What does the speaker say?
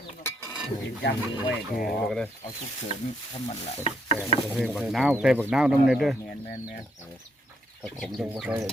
ย่ำไว้ดอก เอาฉุกเฉินทำมันละ ใส่บักนาว ใส่บักนาวน้ำเนี่ยเด้อ แม่นแม่นแม่น ถ้าขมต้องบ่ใส่